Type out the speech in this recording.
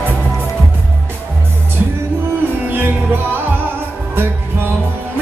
ถึงยังรักแต่เขา